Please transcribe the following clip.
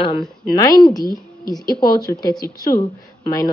9d is equal to 32 minus